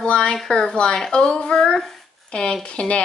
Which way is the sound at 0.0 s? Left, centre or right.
Centre.